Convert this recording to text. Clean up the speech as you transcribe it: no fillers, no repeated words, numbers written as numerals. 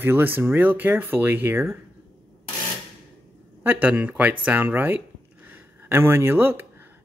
If you listen real carefully here, that doesn't quite sound right. And when you look,